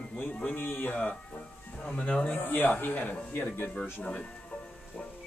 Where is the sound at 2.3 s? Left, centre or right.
Left.